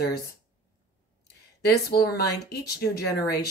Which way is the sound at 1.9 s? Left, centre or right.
Left.